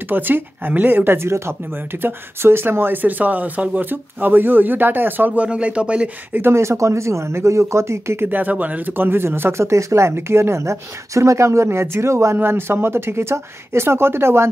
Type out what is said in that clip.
पछि हामीले एउटा जिरो थप्ने भयौँ, ठिक छ। सो यसलाई म यसरी सल्भ गर्छु। अब यो डाटा सल्भ गर्नुको लागि तपाईँले एकदमै यसमा कन्फ्युजिङ हुने भनेको यो कति के के दिएको छ भनेर चाहिँ कन्फ्युज हुनसक्छ। त्यसको लागि हामीले के गर्ने भन्दा सुरुमा काउन्ट गर्ने, यहाँ 0 1 1 सम्म त ठिकै छ, यसमा कतिवटा 1।